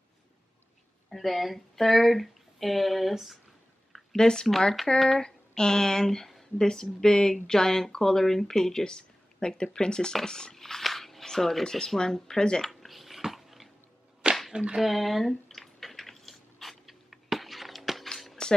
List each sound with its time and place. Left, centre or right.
1.1 s speech: centre
4.2 s speech: centre
12.8 s dog: centre
14.5 s whip: centre
14.8 s a sound: centre